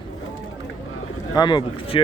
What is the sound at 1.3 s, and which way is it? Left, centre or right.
Speech, centre.